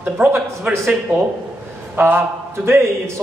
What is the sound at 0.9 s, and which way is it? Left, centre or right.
A man's voice, right.